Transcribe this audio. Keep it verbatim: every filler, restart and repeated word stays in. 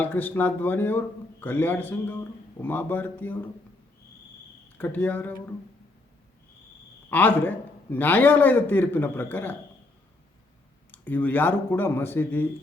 ಕೃಷ್ಣ ಅದ್ವಾನಿಯವರು, ಕಲ್ಯಾಣ್ ಸಿಂಗ್ ಅವರು, ಉಮಾಭಾರತಿಯವರು, ಕಟಿಯಾರ್ ಅವರು. ಆದರೆ ನ್ಯಾಯಾಲಯದ ತೀರ್ಪಿನ ಪ್ರಕಾರ ಇವು ಯಾರು ಕೂಡ ಮಸೀದಿ.